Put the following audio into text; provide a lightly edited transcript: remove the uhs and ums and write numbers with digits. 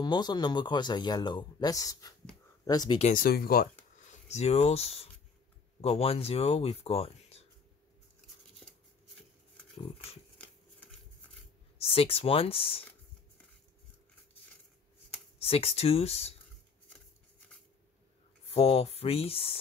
Most of the Numberchords are yellow. Let's begin. So we've got zeros, we've got 1 0, we've got 2, 3, 6 ones, 6 twos, 4 threes.